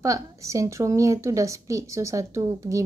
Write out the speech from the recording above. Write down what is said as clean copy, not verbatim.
Nampak centromere tu dah split, so satu pergi.